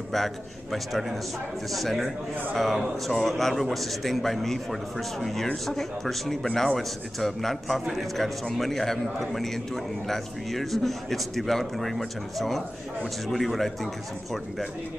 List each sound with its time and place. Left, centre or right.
0.1 s a man's voice: centre